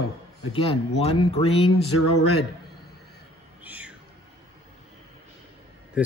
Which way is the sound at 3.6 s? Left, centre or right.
Centre.